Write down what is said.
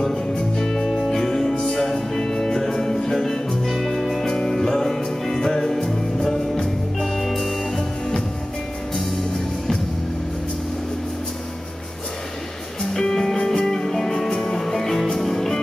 Get inside their heads, love their love.